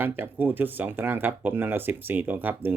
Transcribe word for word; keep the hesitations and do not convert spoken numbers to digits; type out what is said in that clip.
การจับคู่ชุดสองตารางครับผมนำหลักสิบสี่ตัวครับหนึ่ง